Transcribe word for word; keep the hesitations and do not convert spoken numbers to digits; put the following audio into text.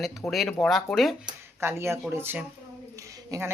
থোড়ের বড়া করে কালিয়া করেছে এখানে।